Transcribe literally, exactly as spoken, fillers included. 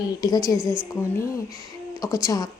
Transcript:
నీట్గా చేసేసుకొని ఒక చాక్.